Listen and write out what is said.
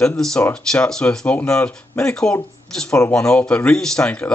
Did the sort of chats with Volknar, many called just for a one-off, but Rage Tanker,